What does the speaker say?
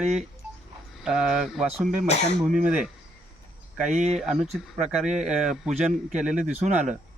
वासुंबे मशानभूमीमध्ये काही अनुचित प्रकारे पूजन केलेले दिसून आलं.